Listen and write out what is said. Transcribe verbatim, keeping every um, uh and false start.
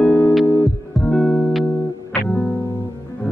(no speech)